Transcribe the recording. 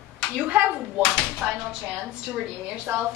You have one final chance to redeem yourself.